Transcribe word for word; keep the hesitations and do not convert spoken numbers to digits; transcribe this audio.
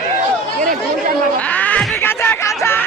হ্যাঁ, ঠিক আছে।